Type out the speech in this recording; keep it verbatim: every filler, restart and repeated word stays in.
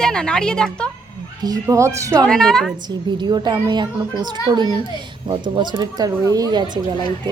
না, নাড়িয়ে দেখ তো। বীভৎস আনন্দ করেছি। ভিডিওটা আমি এখনও পোস্ট করিনি, গত বছরেরটা রয়েই গেছে গ্যালারিতে।